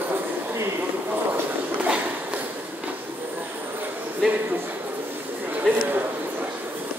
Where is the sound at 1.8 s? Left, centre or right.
Right.